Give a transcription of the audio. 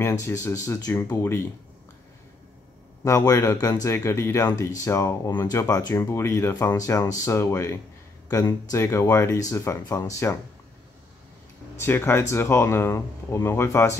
面其实是均布力。那为了跟这个力量抵消，我们就把均布力的方向设为跟这个外力是反方向。切开之后呢，我们会发现。